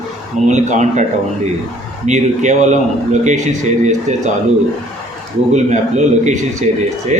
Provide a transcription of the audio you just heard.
మమ్మల్ని కాంటాక్ట్ అవ్వండి. మీరు కేవలం లొకేషన్ షేర్ చేస్తే చాలు. గూగుల్ మ్యాప్లో లొకేషన్ షేర్ చేస్తే.